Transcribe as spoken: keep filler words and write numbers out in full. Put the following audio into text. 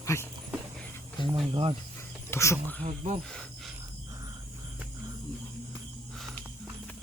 Oh my god. দর্শক। একবার।